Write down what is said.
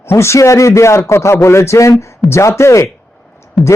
হুঁশিয়ারি দেওয়ার কথা বলেছেন, যাতে।